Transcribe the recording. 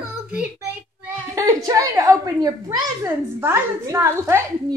Open my presents. You're trying to open your presents. Violet's not letting you.